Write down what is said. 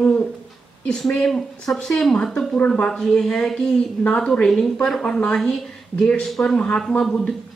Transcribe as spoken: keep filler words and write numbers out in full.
इसमें सबसे महत्वपूर्ण बात यह है कि ना तो रेलिंग पर और ना ही गेट्स पर महात्मा बुद्ध।